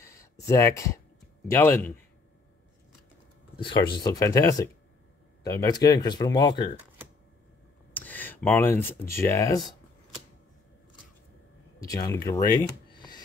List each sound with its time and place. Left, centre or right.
0.0 s a sound: centre
1.5 s speech: centre
3.5 s speech: centre
7.9 s speech: centre
11.8 s speech: centre